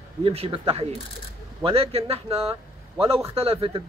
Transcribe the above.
ويمشي بالتحقيق. ولكن نحن ولو اختلفت.